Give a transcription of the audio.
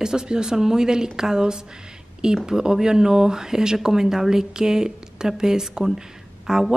Estos pisos son muy delicados y pues, obvio no es recomendable que trapees con agua.